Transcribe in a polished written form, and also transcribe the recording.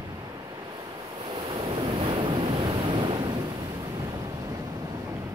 (no speech)